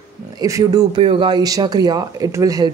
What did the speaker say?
If you do Upayoga, Isha Kriya, it will help.